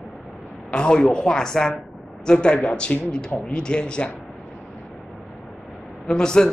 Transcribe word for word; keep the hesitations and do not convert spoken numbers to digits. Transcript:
然后有华山，这代表秦以统一天下。那么甚。